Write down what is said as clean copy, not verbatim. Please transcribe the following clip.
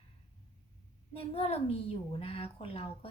ในเมื่อเรามีอยู่นะคะ คนเราก็